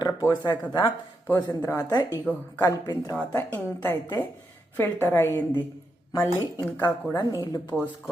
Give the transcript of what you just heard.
పోసా కదా, పోసిన తర్వాత ఇగో కలిపిన తర్వాత ఇంత అయితే ఫిల్టర్ అయ్యింది. మళ్ళీ ఇంకా కూడా నీళ్లు పోసుకో.